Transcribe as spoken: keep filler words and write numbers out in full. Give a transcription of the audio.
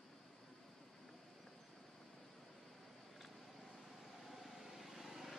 (no speech)